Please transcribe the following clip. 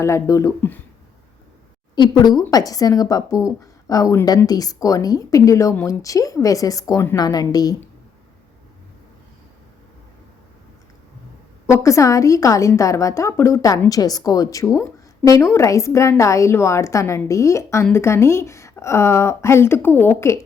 లడ్డూలు. ఇప్పుడు పచ్చిశనగపప్పు ఉండని తీసుకొని పిండిలో ముంచి వేసేసుకుంటున్నానండి. ఒక్కసారి కాలిన తర్వాత అప్పుడు టర్న్ చేసుకోవచ్చు. నేను rice brand oil వాడతానండి, అందుకని హెల్త్కు ఓకే.